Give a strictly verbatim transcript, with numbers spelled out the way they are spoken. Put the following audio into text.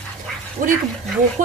और एक बहुत।